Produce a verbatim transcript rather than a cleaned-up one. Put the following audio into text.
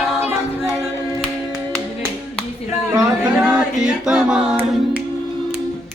പ്രാർത്ഥനാ തീർത്ഥമാണ്.